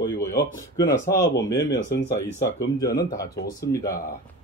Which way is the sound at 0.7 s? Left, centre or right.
Centre.